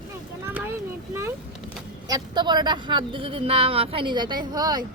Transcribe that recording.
কেন আমার নেট নাই? এত বড়টা হাত দিয়ে যদি না মাখানি যায় তাই হয়।